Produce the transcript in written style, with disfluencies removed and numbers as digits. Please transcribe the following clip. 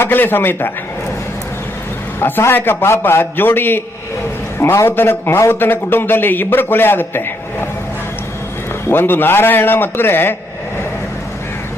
ದಾಖಲೆ ಸಮೇತ. ಅಸಹಾಯಕ ಪಾಪ ಜೋಡಿ ಮಾವುತನ ಕುಟುಂಬದಲ್ಲಿ ಇಬ್ಬರು ಕೊಲೆ ಆಗುತ್ತೆ. ಒಂದು ನಾರಾಯಣ ಮತ್ತು.